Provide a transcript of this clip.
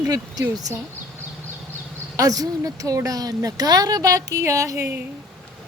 मृत्यूचा अजून थोडा नकार बाकी आहे.